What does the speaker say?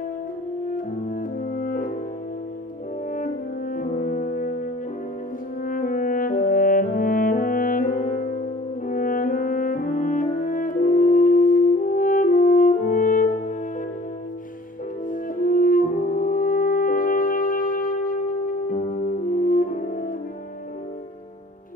(no speech)